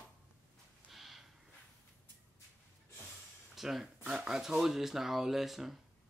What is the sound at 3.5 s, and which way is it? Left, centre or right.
Speech, centre.